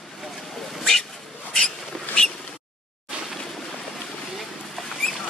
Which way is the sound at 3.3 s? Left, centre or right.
Centre.